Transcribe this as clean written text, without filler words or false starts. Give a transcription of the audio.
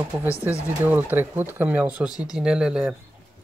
Vă povestesc videoul trecut că mi-au sosit inelele.